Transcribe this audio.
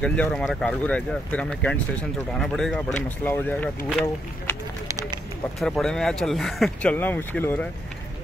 निकल जाए और हमारा कार्गो रह जाए, फिर हमें कैंट स्टेशन से उठाना पड़ेगा, बड़े मसला हो जाएगा, दूर है वो, पत्थर पड़े में यार, चलना मुश्किल हो रहा है।